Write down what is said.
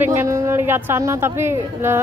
Pengen lihat sana tapi.